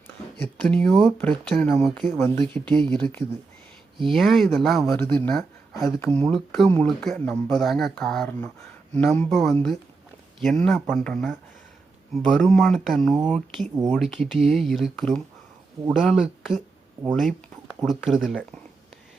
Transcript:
எத்தனையோ பிரச்சனை நமக்கு வந்துக்கிட்டே இருக்குது. ஏன் இதெல்லாம் வருதுன்னா அதுக்கு முழுக்க முழுக்க நம்ம தாங்க காரணம். நம்ம வந்து என்ன பண்ணுறோன்னா வருமானத்தை நோக்கி ஓடிக்கிட்டே இருக்கிறோம். உடலுக்கு உழைப்பு கொடுக்கறதில்ல.